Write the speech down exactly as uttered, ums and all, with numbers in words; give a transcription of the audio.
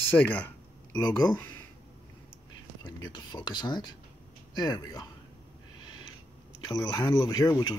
Sega logo. If I can get the focus on it. There we go. Got a little handle over here, which was